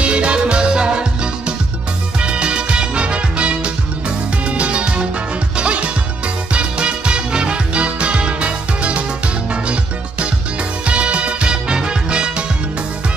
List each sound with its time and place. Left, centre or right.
0.0 s music: right
10.9 s music: right